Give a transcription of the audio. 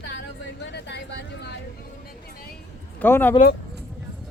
કહું ના પેલો.